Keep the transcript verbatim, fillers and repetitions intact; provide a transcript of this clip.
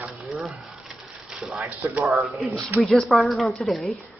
She likes to garden. We just brought her home today.